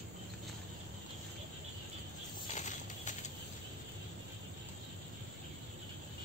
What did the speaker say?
(no speech)